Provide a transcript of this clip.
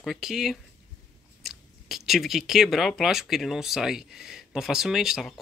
Aqui. Tive que quebrar o plástico, porque ele não sai tão facilmente. Estava